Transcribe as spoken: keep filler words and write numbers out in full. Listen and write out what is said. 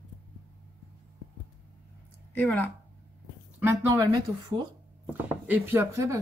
Et voilà. Maintenant, on va le mettre au four. Et puis après, bah,